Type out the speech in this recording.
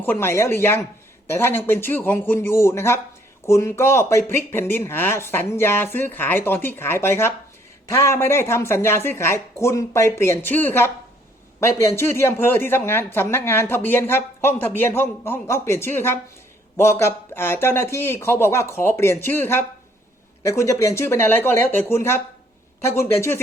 คนใหม่แล้วหรือยัง แต่ถ้ายังเป็นชื่อของคุณอยู่นะครับ คุณก็ไปพลิกแผ่นดินหาสัญญาซื้อขายตอนที่ขายไปครับ ถ้าไม่ได้ทำสัญญาซื้อขาย คุณไปเปลี่ยนชื่อครับ ไปเปลี่ยนชื่อที่อำเภอที่สำนักงานทะเบียนครับ ห้องทะเบียนห้องเปลี่ยนชื่อครับ บอกกับเจ้าหน้าที่เขาบอกว่าขอเปลี่ยนชื่อครับ แต่คุณจะเปลี่ยนชื่อเป็นอะไรก็แล้วแต่คุณครับ ถ้าคุณเปลี่ยนชื่อ